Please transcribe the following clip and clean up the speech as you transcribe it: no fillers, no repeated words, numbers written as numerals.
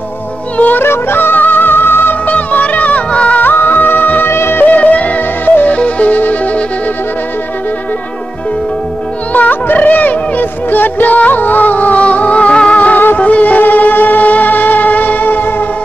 Muruk apa marai? Makris kedase.